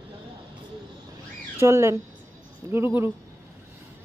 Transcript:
চললেন গুরু গুরু।